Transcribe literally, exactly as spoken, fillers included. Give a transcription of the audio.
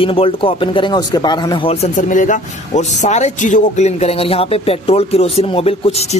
तीन बोल्ट को ओपन करेंगे, उसके बाद हमें हॉल सेंसर मिलेगा और सारे चीजों को क्लीन करेंगे। यहाँ पे पेट्रोल, किरोसिन, मोबिल कुछ चीज।